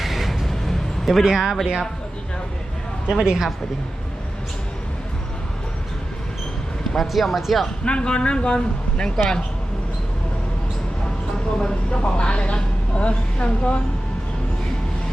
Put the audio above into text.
เดี๋ยวสวัสดีครับสวัสดีครับ เจ๊สวัสดีครับสวัสดีครับ มาเที่ยวมาเที่ยว นั่งก่อนนั่งก่อน นั่งก่อน ทำตัวเป็นเจ้าของร้านเลยนะ เออนั่งก่อน